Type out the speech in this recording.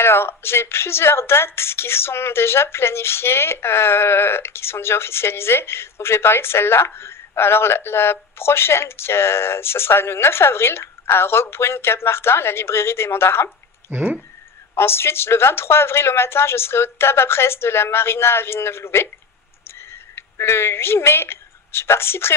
Alors, j'ai plusieurs dates qui sont déjà planifiées, qui sont déjà officialisées. Donc, je vais parler de celle-là. Alors, la prochaine, ce sera le 9 avril, à Roquebrune-Cap-Martin, la librairie des Mandarins. Ensuite, le 23 avril au matin, je serai au Tabac Presse de la Marina à Villeneuve-Loubet. Le 8 mai, je participerai